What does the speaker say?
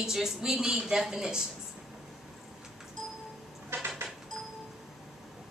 Teachers, we need definitions.